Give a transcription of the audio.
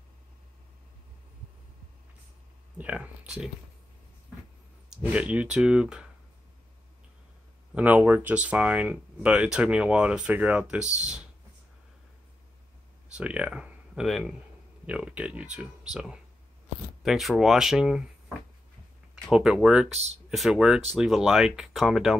Yeah, see, you get YouTube. I know it worked just fine, but it took me a while to figure out this. So yeah, and then you'll get YouTube. So thanks for watching. Hope it works. If it works, leave a like, comment down.